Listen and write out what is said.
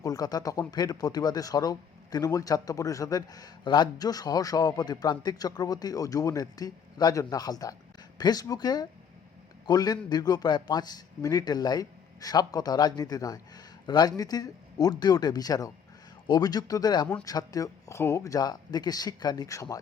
কলকাতা। তখন ফের প্রতিবাদে সরব তৃণমূল ছাত্র পরিষদের রাজ্য সহ সভাপতি প্রান্তিক চক্রবর্তী ও যুবনেত্রী রাজন্যা হালদার। ফেসবুকে করলেন দীর্ঘ প্রায় 5 মিনিটের লাইভ। সাফ কথা, রাজনীতি নয়, রাজনীতির ঊর্ধ্বে ওঠে বিচারক। অভিযুক্তদের এমন শাস্তি হোক যা দেখে শিক্ষা নিক সমাজ।